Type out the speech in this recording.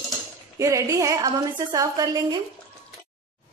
ये रेडी है, अब हम इसे सर्व कर लेंगे।